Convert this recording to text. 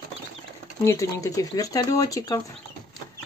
Нету никаких вертолетиков.